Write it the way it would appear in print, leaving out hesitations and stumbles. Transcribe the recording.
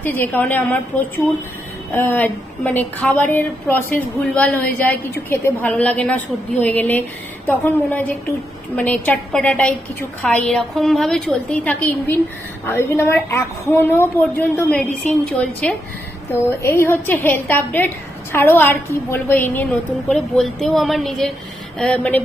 যে কারণে আমার প্রচুর মানে খাবারের প্রসেস ভুলভাল হয়ে যায়, কিছু খেতে ভালো লাগে না সর্দি হয়ে গেলে, তখন মনে হয় যে একটু মানে চটপটা টাইপ কিছু খাই, এরকমভাবে চলতেই থাকে। ইভেন আমার এখনও পর্যন্ত মেডিসিন চলছে। তো এই হচ্ছে হেলথ আপডেট। ছাড়ো আর কি বলবো এই নিয়ে নতুন করে বলতেও আমার নিজের মানে।